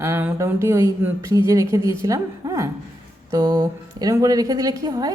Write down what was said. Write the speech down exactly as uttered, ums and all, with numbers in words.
মোটামুটি ওই ফ্রিজে রেখে দিয়েছিলাম। হ্যাঁ, তো এরকম করে রেখে দিলে কি হয়?